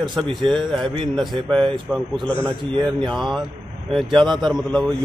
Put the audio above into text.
सभी से है भी नशे पे इस पर अंकुश लगना चाहिए। यहाँ ज़्यादातर मतलब।